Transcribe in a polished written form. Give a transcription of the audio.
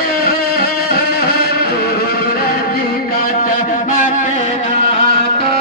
सूरज का चमकना।